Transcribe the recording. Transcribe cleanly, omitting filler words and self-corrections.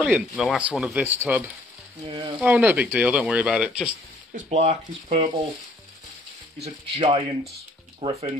Brilliant. The last one of this tub. Yeah. Oh, no big deal. Don't worry about it. Just... He's black, he's purple, he's a giant griffin.